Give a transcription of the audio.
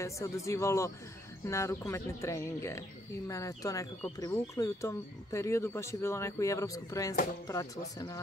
Se odazivalo na rukometne treninge i mene je to nekako privuklo i u tom periodu baš je bilo neko i evropsko prvenstvo, pratilo se na